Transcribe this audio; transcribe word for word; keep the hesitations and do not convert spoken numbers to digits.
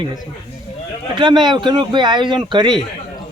નથી. એટલે મેં એવું કીધું કે ભાઈ, આયોજન કરી.